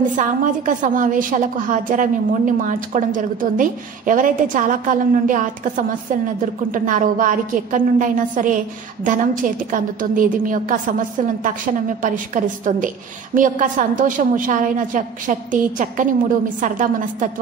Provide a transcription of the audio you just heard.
సామాజిక సమావేశాలకు హాజరై మీ మూడ్ని మార్చుకోవడం జరుగుతుంది. ఎవరైతే చాలా కాలం నుండి ఆర్థిక సమస్యలను ఎదుర్కొంటున్నారో వారికి ఎక్కడి నుండి అయినా సరే ధనం చేతికి అందుతుంది. ఇది మీ యొక్క సమస్యలను తక్షణమే పరిష్కరిస్తుంది. మీ యొక్క సంతోషం, హుషారైన శక్తి, చక్కని మూడు, మీ సరదా మనస్తత్వం.